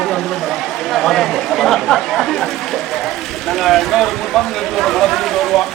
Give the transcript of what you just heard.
நாங்கள் இன்னும் ஒரு 3 மாதம் கழிச்சு ஒரு மழை பெஞ்சிட்டு வருவோம்.